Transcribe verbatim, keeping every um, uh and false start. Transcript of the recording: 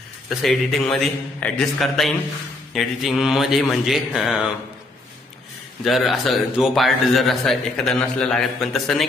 तसं एडिटिंगमध्ये ॲडजस्ट करता येईल. एडिटिंगमध्ये म्हणजे जर असं जो पार्ट जर असा एखादा नसला लागत, पण तसं नाही.